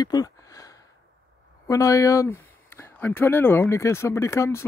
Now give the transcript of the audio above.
People, when I'm turning around in case somebody comes.